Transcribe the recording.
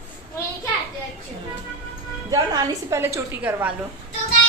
क्या जाओ नानी से पहले चोटी करवा लो। तो।